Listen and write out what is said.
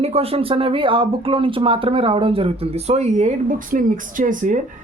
అన్ని క్వశ్చన్స్ అనేవి ఆ బుక్లో నుంచి మాత్రమే రావడం జరుగుతుంది. సో ఈ 8 బుక్స్ని మిక్స్ చేసి